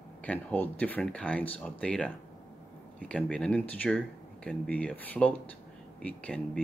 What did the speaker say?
can hold different kinds of data. It can be an integer, it can be a float, it can be